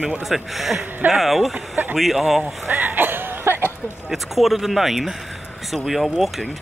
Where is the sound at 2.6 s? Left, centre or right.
Right.